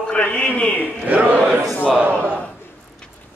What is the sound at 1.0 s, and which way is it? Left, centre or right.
Choir, right.